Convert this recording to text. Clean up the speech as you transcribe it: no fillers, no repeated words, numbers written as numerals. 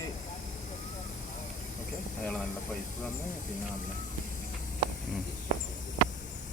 Okay, അയാൾ നല്ല pipe തന്ന് പിന്നെ നല്ല.